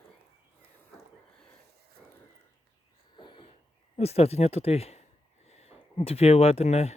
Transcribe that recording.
Ostatnio tutaj dwie ładne